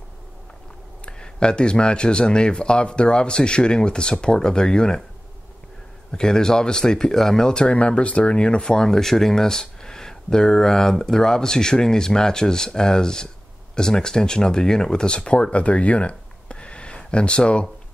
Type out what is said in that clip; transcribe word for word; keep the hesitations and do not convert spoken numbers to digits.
At these matches, and they've they're obviously shooting with the support of their unit. Okay, there's obviously uh, military members, they're in uniform, they're shooting this. They're, uh, they're obviously shooting these matches as, as an extension of their unit, with the support of their unit. And so